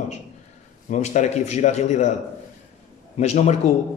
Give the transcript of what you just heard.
Não vamos estar aqui a fugir à realidade. Mas não marcou.